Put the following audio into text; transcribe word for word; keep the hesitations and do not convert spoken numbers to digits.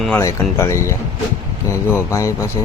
વાળા કંટાળી ગયા કે જો ભાઈ પાસે.